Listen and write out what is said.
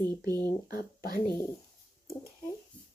Being a bunny. Okay.